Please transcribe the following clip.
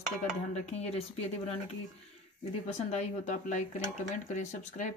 का ध्यान रखें। ये रेसिपी यदि बनाने की विधि पसंद आई हो तो आप लाइक करें, कमेंट करें, सब्सक्राइब।